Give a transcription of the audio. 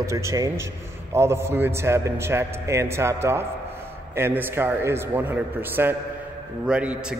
Filter change. All the fluids have been checked and topped off, and this car is 100% ready to